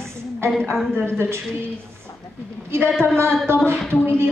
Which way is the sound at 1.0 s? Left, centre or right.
Right.